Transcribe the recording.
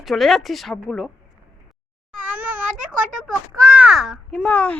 চলে যাচ্ছে সবগুলো। আমার মাথায় কত পোকা। হিমা।